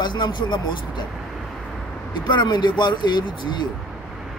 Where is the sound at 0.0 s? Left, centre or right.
Left.